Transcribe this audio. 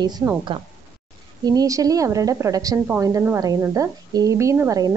Case നോക്കാം. Initially അവരുടെ production point എന്ന് പറയുന്നത് AB എന്ന് പറയുന്ന.